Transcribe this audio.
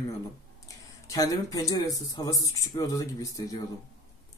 Kendimi penceresiz, havasız küçük bir odada gibi hissediyordum.